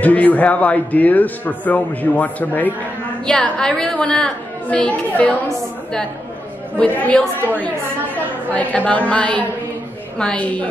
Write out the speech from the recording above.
Do you have ideas for films you want to make? Yeah, I really want to make films that with real stories, like about my